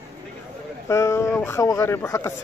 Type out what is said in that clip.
Waxxa wa ɣari bu ḥaqqa.